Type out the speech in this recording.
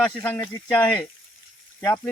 अशी सांगण्याची इच्छा आहे की आपली.